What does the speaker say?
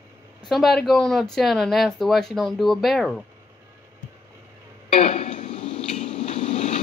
Somebody go on her channel and ask her why she don't do a barrel.